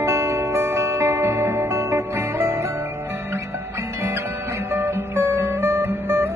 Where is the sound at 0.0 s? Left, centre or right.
Right.